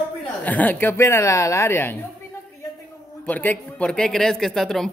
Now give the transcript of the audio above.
¿Qué opina la Arian? Yo opino que ya tengo mucho. ¿Por qué crees que está trompuda?